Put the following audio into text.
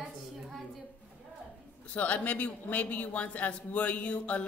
So maybe you want to ask, were you